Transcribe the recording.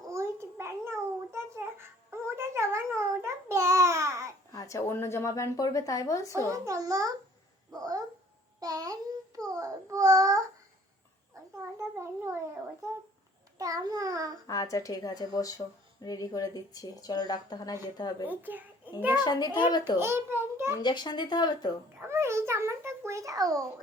ওই প্যান্টটা ওটা ওটা জামা না, ওটা প্যান্ট। আচ্ছা, অন্য জামা প্যান্ট পরবে তাই বলছো? ওটা জামা বড় প্যান্ট পরবো। ওটা ওটা প্যান্ট নয়, ওটা জামা। আচ্ছা ঠিক আছে, বসো, রেডি করে দিচ্ছি। চলো ডাক্তারখানায় যেতে হবে, ইঞ্জেকশন দিতে হবে তো? এই প্যান্টটা। ইঞ্জেকশন দিতে হবে তো? আমার এই জামাটা কই দাও।